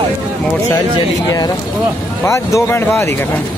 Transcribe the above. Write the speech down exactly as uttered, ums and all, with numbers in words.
Motorcycle चली गया यार, बाद दो मिनट बाद ही करना।